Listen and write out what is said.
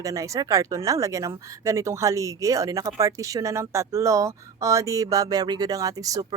Organizer, karton lang, lagyan ng ganitong haligi. O, di nakapartisyon na ng tatlo. O, di ba? Very good ang ating super.